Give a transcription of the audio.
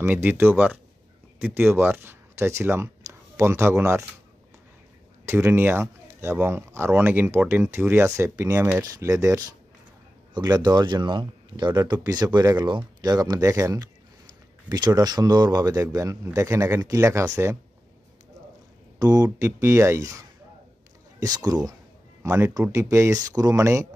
আমি দ্বিতীয়বার তৃতীয়বার চাইছিলাম পন্থাগোনার থিওরি নিয়ে, এবং আরও অনেক ইম্পর্টেন্ট থিওরি আছে প্রিমিয়ামের লেদের, ওগুলো দেওয়ার জন্য। যা ওটা একটু পিছিয়ে পড়ে গেল। যাই হোক, আপনি দেখেন বিষয়টা সুন্দরভাবে দেখবেন। দেখেন এখানে কী লেখা আছে, 2 TPI screw, মানে 2 TPI screw মানে।